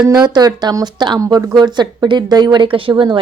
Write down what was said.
न तळता मस्त आंबट गोड चटपटीत दहीवडे कसे बनवायचे.